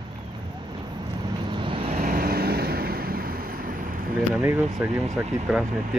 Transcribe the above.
Bien amigos, seguimos aquí transmitiendo.